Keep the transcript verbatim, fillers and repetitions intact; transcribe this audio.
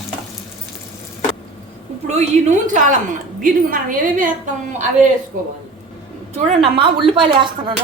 ఇప్పుడు ఈ నూనె చాలమ్మా. దీనికి మనం ఏమేమి వేస్తాము అవే వేసుకోవాలి. చూడండి అమ్మా, ఉల్లిపాయలు వేస్తున్నాను.